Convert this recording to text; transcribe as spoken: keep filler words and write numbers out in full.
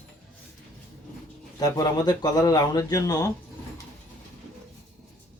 তারপর আমাদের কলার রাউন্ডের জন্য।